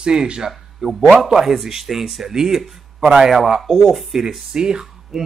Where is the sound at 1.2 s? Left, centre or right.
Centre.